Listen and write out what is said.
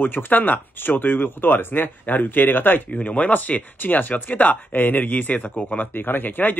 ういう極端な主張ということはですね、やはり受け入れがたいというふうに思いますし、地に足がつけたエネルギー政策を行っていかなきゃいけないと。